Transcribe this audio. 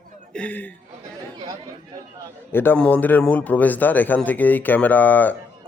এটা মন্দিরের মূল প্রবেশদ্বার, এখান থেকে এই ক্যামেরা।